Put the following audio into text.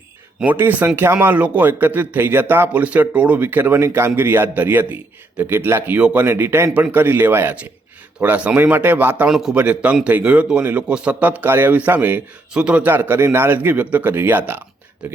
મોટી સંખ્યામાં લોકો એકત્રિત થઈ જતા પોલીસે ટોળું વિખેરવાની કામગીરી હાથ ધરી હતી, તો કેટલાક યુવકોને ડિટેઇન પણ કરી લેવાયા છે. થોડા સમય માટે વાતાવરણ ખૂબ જ તંગ થઈ ગયું હતું અને લોકો સતત કાર્યવાહી સામે સૂત્રોચ્ચાર કરી નારાજગી વ્યક્ત કરી રહ્યા હતા. તો.